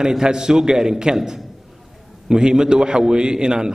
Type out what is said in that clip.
Taas soo gaarin Kent, muhiimadda waxa weeye inaan.